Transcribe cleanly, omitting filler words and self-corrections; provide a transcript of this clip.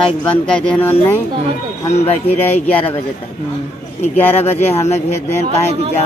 बंद कर देन नहीं, हम बैठी रहे 11 बजे तक। 11 बजे हमें भेज देन, कहे कि जाओ।